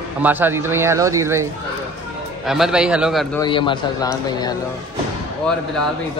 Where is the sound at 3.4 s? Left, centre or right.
Centre.